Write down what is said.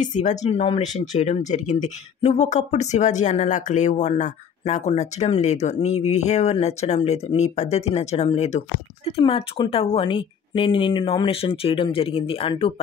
శివాజీని nomination చేయడం జరిగింది. నువ్వు ఒకప్పుడు శివాజీ అన్నలాగా లేవు అన్న, నాకు నచ్చడం లేదు, నీ బిహేవియర్ నచ్చడం లేదు, నీ పద్ధతి నచ్చడం లేదు, పద్ధతి మార్చుకుంటావు అని నేను నిన్ను నామినేషన్ చేయడం జరిగింది అంటూ.